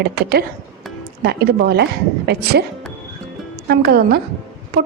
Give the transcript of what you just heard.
എടുത്തിട്ട് ഇതുപോലെ വെച്ച് നമുക്കതൊന്ന്.